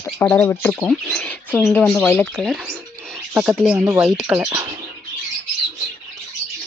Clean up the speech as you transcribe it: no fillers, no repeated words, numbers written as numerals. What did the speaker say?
படர விட்டுருக்கோம். ஸோ இங்கே வந்து வயலட் கலர், பக்கத்துலேயே வந்து ஒயிட் கலர்.